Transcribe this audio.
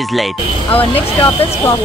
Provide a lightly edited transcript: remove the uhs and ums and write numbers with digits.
Late. Our next stop is